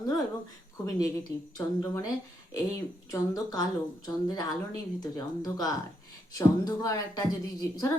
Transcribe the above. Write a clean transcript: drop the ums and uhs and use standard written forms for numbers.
এবং খুবই নেগেটিভ। চন্দ্র মানে এই চন্দ্র কালো, চন্দ্রের আলো নেই ভিতরে, অন্ধকার। সে অন্ধকার একটা যদি ধরো।